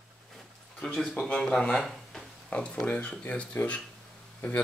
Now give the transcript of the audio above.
Króciec pod membranę. Otwór jest już.